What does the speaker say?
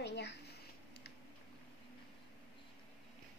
Меня.